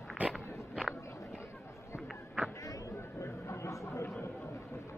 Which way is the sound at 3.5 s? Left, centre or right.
Left.